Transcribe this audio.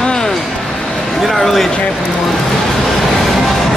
You're not really a champ anymore.